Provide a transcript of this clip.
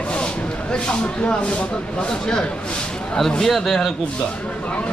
আর দিয়া দেয় হারে কুবদা।